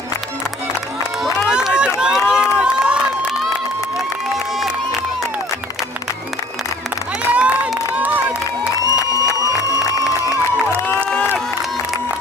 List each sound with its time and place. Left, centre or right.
1.2 s run: centre
7.3 s crowd: centre
8.8 s crowd: left
9.7 s music: left